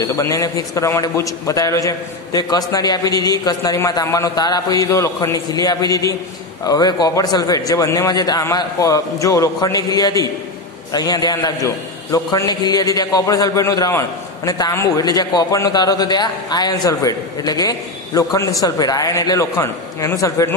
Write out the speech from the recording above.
તો બંનેને ફિક્સ કરવા માટે બૂચ બતાવેલો છે. તો એ કસનળી આપી દીધી, કસનળીમાં તાંબાનો તાર આપી દીધો, લોખંડની ખીલી આપી દીધી. હવે કોપર સલ્ફેટ જે બંનેમાં છે, આમાં જો લોખંડની ખીલી હતી, અહીંયા ધ્યાન રાખજો, લોખંડની ખીલી હતી ત્યાં કોપર સલ્ફેટનું દ્રાવણ, અને તાંબુ એટલે જ્યાં કોપરનો તાર હતો ત્યાં આયર્ન સલ્ફેટ, એટલે કે લોખંડ સલ્ફેટ, આયર્ન એટલે લોખંડ, એનું સલ્ફેટનું.